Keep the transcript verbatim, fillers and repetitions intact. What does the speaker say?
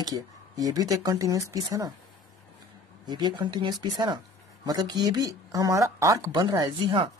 देखिए ये भी तो एक कंटिन्यूअस पीस है ना, ये भी एक कंटिन्यूअस पीस है ना, मतलब कि ये भी हमारा आर्क बन रहा है। जी हाँ।